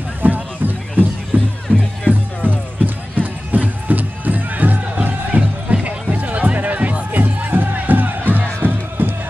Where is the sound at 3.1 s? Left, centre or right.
Right.